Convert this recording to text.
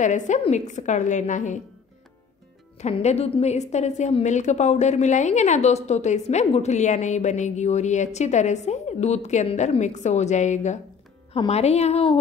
तरह से मिक्स कर लेना है। ठंडे दूध में इस तरह से हम मिल्क पाउडर मिलाएंगे ना दोस्तों, तो इसमें गुठलियाँ नहीं बनेगी और ये अच्छी तरह से दूध के अंदर मिक्स हो जाएगा। हमारे यहाँ।